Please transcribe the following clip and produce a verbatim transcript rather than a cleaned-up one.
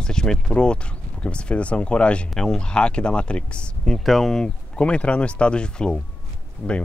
Sentimento por outro, porque você fez essa ancoragem. É um hack da Matrix. Então, como entrar no estado de flow? Bem,